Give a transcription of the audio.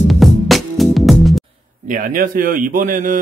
네, 안녕하세요. 이번에는